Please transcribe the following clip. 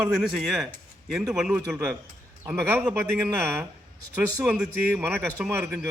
என்ன செய்ய என்று வள்ளுவர் சொல்கிறார். அந்த காலத்தில் பார்த்தீங்கன்னா ஸ்ட்ரெஸ் வந்துச்சு, மன கஷ்டமாக இருக்குன்னு.